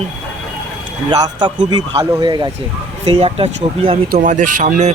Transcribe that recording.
রাস্তা খুবই ভালো হয়ে গেছে। সেই একটা ছবি আমি তোমাদের সামনে।